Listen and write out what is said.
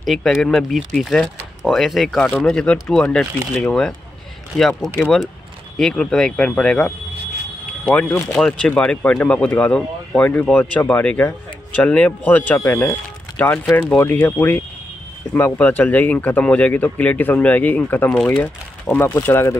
एक पैकेट में 20 पीस है और ऐसे एक कार्टून में जिसमें 200 पीस लगे हुए हैं। ये आपको केवल 1 रुपये का एक पेन पड़ेगा। पॉइंट भी बहुत अच्छे बारीक पॉइंट है, मैं आपको दिखा दूँ। पॉइंट भी बहुत अच्छा बारीक है, चलने में बहुत अच्छा पेन है, ट्रांसपेरेंट बॉडी है पूरी। इसमें आपको पता चल जाएगी इंक खत्म हो जाएगी तो क्लियरिटी समझ में आएगी इंक खत्म हो गई है। और मैं आपको चला के